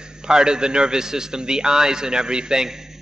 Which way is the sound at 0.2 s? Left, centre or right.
Centre.